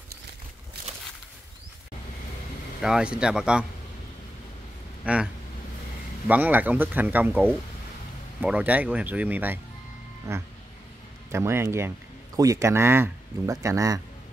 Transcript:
Rồi, xin chào bà con. Vẫn là công thức thành công cũ, bộ đồ cháy của Hiệp Sầu Riêng miền Tây. Chợ mới An Giang, khu vực Cà Na, vùng đất Cà Na.